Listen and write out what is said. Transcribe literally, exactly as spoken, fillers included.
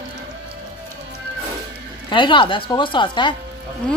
Cái rõ, that's what sauce, cái.